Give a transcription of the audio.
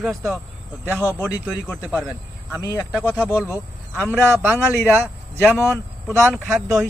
সুস্বাস্থ্য দেহ বডি তৈরি করতে পারবেন। আমি একটা কথা বলবো, আমরা বাঙালিরা যেমন প্রধান খাদ্য।